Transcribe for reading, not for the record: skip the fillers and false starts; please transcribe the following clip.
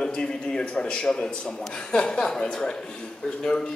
DVD and try to shove it at someone. That's right. There's no